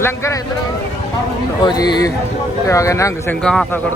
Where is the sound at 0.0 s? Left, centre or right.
Centre.